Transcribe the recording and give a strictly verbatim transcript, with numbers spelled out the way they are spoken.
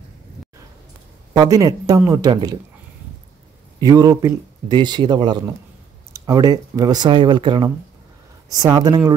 പതിനെട്ടാം നൂറ്റാണ്ടിൽ യൂറോപ്പിൽ ദേശീയത വളർന്നു. അവിടെ വ്യവസായവൽക്കരണം, സാധനങ്ങളുടെ